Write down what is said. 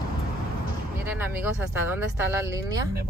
Miren, amigos, hasta dónde está la línea.